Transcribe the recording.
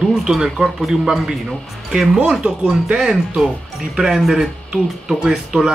Adulto nel corpo di un bambino che è molto contento di prendere tutto questo.